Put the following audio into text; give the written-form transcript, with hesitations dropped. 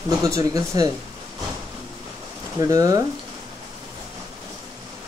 লুকোচুরি গেছে লুডো।